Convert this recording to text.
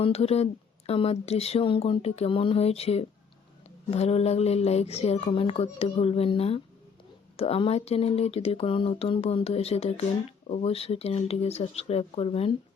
বন্ধুরা, আমার দৃশ্য অঙ্কনটি কেমন হয়েছে? ভালো লাগলে like, share, comment করতে ভুলবেন না। তো আমার চ্যানেলে যদি কোনো নতুন বন্ধু এসে থাকেন, অবশ্যই চ্যানেলটিকে সাবস্ক্রাইব করবেন।